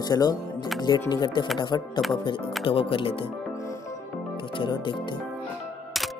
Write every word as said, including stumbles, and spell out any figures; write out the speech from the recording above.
चलो लेट नहीं करते, फटाफट top up top up कर लेते हैं। तो चलो देखते हैं।